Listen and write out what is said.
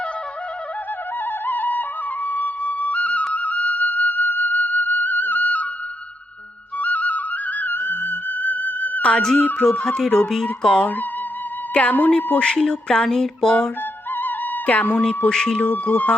আজি প্রভাতে রবির কর কেমনে পশিল প্রাণের পর, কেমনে পশিল গুহা।